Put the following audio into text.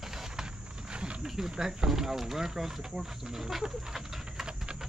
Get back home, I will run across the porch some more.